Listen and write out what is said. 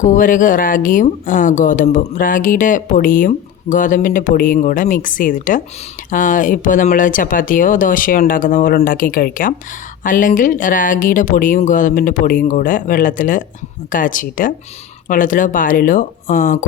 കൂവരക് റാഗിയും ഗോതമ്പും, റാഗിയുടെ പൊടിയും ഗോതമ്പിന്റെ പൊടിയും കൂടെ മിക്സ് ചെയ്തിട്ട് ഇപ്പോൾ നമ്മൾ ചപ്പാത്തിയോ ദോശയോ ഉണ്ടാക്കുന്ന പോലെ ഉണ്ടാക്കി കഴിക്കാം. അല്ലെങ്കിൽ റാഗിയുടെ പൊടിയും ഗോതമ്പിന്റെ പൊടിയും കൂടെ വെള്ളത്തിൽ കാച്ചിയിട്ട് വെള്ളത്തിലോ പാലിലോ.